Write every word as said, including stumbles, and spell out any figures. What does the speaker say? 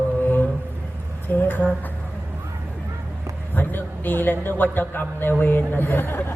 เจ๊ครับ อันนึกดีแล้วนึกว่าเจ้ากรรมในายเวรนะเนี่ย